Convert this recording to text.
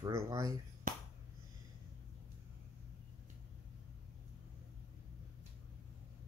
Real life.